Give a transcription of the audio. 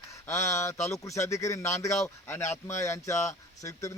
तालुका कृषी अधिकारी नांदगाव आणि आत्मा यांच्या संयुक्त.